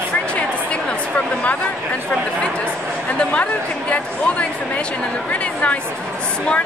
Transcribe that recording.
Differentiate the signals from the mother and from the fetus, and the mother can get all the information in a really nice, smart.